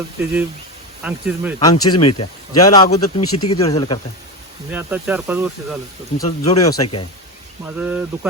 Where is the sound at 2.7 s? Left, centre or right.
Left.